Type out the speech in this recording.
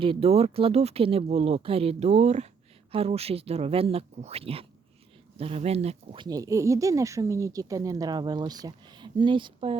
Коридор, кладовки не було, коридор, хороший, здоровенна кухня. Здоровенна кухня. Єдине, що мені тільки не нравилося, не.